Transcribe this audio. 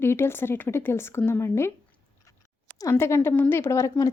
Details అనేటువంటి తెలుసుకుందామండి. అంతకంటే ముందు ఇప్పటివరకు మన